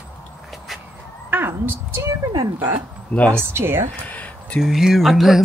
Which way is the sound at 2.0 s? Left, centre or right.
Right.